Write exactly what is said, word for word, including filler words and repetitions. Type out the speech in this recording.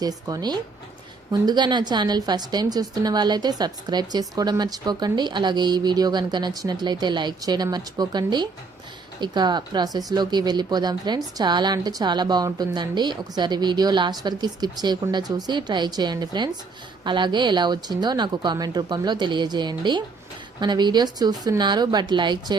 చేసుకొని ముందుగా నా channel first time చూస్తున్న వాళ్ళైతే సబ్స్క్రైబ్ చేసుకోవడం మర్చిపోకండి. అలాగే ఈ వీడియో కనుక నచ్చినట్లయితే లైక్ చేయడం మర్చిపోకండి. ఇక ప్రాసెస్లోకి వెళ్ళిపోదాం ఫ్రెండ్స్. చాలా అంటే చాలా బాగుంటుందండి. ఒకసారి వీడియో లాస్ట్ వరకు స్కిప్ చేయకుండా చూసి ట్రై చేయండి ఫ్రెండ్స్. అలాగే ఎలా వచ్చిందో నాకు కామెంట్ రూపంలో తెలియజేయండి. మన వీడియోస్ చూస్తున్నారు బట్ లైక్.